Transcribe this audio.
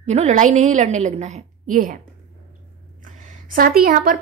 लड़ाई नहीं लड़ने लगना है, ये है। साथ ही यहाँ पर।